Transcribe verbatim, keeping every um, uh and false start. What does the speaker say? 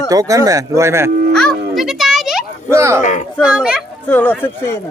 จกกันแม่รวยแม่ เอ้าจะกระจายดิ เสื้อ ซื้อรถสิบสี่.